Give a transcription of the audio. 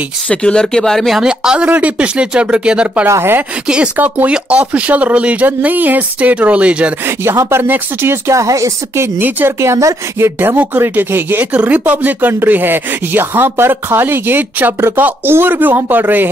Secular के बारे में हमने ऑलरेडी पिछले चैप्टर के अंदर पढ़ा है कि इसका कोई ऑफिशियल रिलीजन नहीं है, स्टेट रिलीजन। यहां पर नेक्स्ट चीज क्या है, इसके नेचर के अंदर ये डेमोक्रेटिक है, ये एक रिपब्लिक कंट्री है। यहां पर खाली ये चैप्टर का ओवरव्यू हम पढ़ रहे हैं।